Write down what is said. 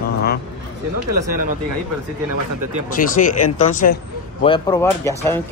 Ajá. Si no, que la señora no diga ahí, pero sí tiene bastante tiempo. Sí, sí, entonces voy a probar. Ya saben que